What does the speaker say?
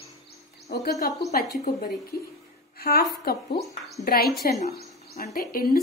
ఒక కప్పు పచ్చి కొబ్బరికి half cup dry chana అంటే ఎండు.